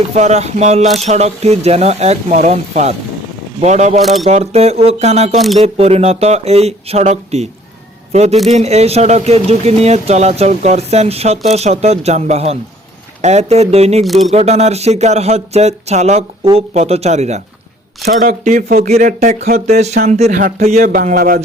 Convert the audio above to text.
রহমাউল্লাহ সড়কটি যেন এক মরণ ফাঁদ। বড় বড় গর্তে ও খানাখন্দে পরিণত এই সড়কটি। প্রতিদিন এই সড়কে ঝুঁকি নিয়ে চলাচল করছেন শত শত যানবাহন। এতে দৈনিক দুর্ঘটনার শিকার হচ্ছে চালক ও পথচারীরা। সড়কটি ফকিরের টেক হতে শান্তির হাট হয়ে বাংলা।